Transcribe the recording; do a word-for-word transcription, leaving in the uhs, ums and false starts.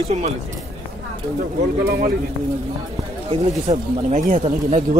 এগুলো কি সব মানে ম্যাগি হাতা নাকি? না।